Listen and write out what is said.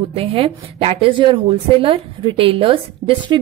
होते हैं, that is your wholesaler, retailers, distributors.